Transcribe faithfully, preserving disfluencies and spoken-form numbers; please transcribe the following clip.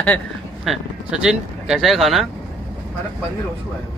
सचिन, कैसा है खाना? અરે, પનીર ઓછું આવ્યું.